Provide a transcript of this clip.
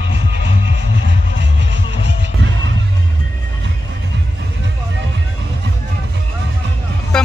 మొత్తం.